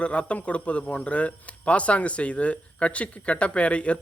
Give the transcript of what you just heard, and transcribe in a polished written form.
ரத்தம் கொடுப்பது போன்று பாசாங்கு செய்து கட்சிக்கு கெட்ட பெயரை.